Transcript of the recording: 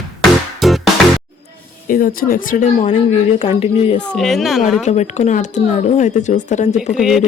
ఇది వచ్చి next day morning video continue చేస్తున్నాను. వాడు ఇట్లా పెట్టుకొని ఆడుతున్నాడు, అయితే చూస్తారని చెప్పి ఒక వీడియో.